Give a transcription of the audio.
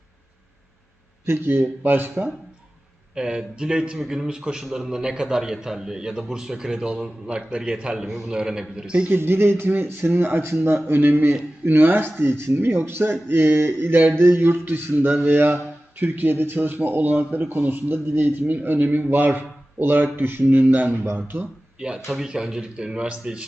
Peki başka? Dil eğitimi günümüz koşullarında ne kadar yeterli ya da burs ve kredi olanakları yeterli mi? Bunu öğrenebiliriz. Peki dil eğitimi senin açından önemi üniversite için mi yoksa ileride yurt dışında veya Türkiye'de çalışma olanakları konusunda dil eğitiminin önemi var olarak düşündüğünden mi Bartu? Ya tabii ki öncelikle üniversite için.